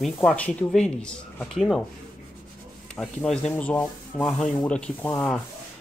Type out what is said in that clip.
Vim com a tinta e o verniz. Aqui não. Aqui nós demos uma arranhura aqui com a.